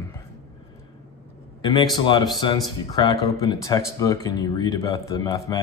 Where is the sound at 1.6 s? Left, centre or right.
Centre.